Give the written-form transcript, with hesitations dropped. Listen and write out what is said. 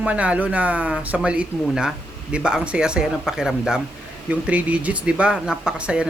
Manalo na sa maliit muna, 'di ba? Ang saya-saya ng pakiramdam. Yung 3 digits, 'di ba? Napakasaya.